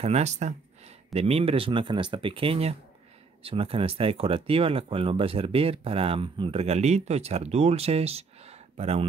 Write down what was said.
Canasta de mimbre, es una canasta pequeña, es una canasta decorativa, la cual nos va a servir para un regalito, echar dulces, para un